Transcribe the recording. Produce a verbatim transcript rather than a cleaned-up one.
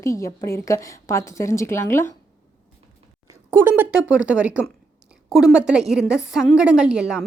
எப்படி இருக்கு பார்த்து தெரிஞ்சுக்கலாங்களா? குடும்பத்தை பொறுத்த வரைக்கும் குடும்பத்தில் இருந்த சங்கடங்கள் எல்லாமே.